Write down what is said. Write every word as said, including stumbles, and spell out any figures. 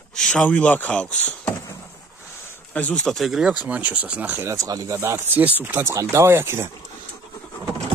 შავი ლაქა აქვს. აი ზუსტად ეგრე აქვს მანჩოსას, ნახე რა წყალი გადააქციეს, სუფთა წყალი. დავაი აქედან.